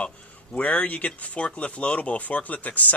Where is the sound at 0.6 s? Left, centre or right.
Left.